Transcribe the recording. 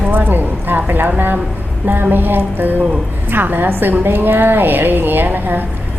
ราะว่าหนึ่งทาไปแล้วหน้าไม่แห้งตึง ค่ะ นะซึมได้ง่ายอะไรอย่างเงี้ยนะคะ